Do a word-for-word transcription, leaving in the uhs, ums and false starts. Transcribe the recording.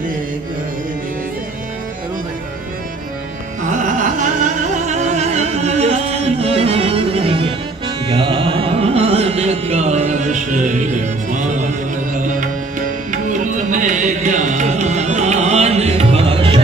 ज्ञान का मारा गुरु ने ज्ञान का।